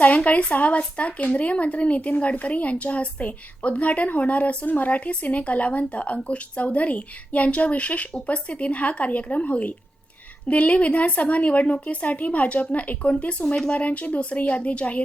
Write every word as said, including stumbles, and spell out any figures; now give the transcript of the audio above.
सायंकाळी सहा वाजता केंद्रीय मंत्री नितीन गडकरी यांच्या हस्ते उद्घाटन होणार असून मराठी सिने कलावंत अंकुश चौधरी यांच्या विशेष उपस्थितीत हा कार्यक्रम होईल. दिल्ली विधानसभा निवडणुकीसाठी भाजपनं एकोणतीस उमेदवारांची दुसरी यादी जाहीर.